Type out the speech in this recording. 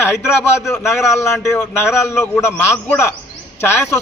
హైదరాబాద్ నగరాల లాంటి నగరాల్లో కూడా మాకు కూడా ఛాయిస్.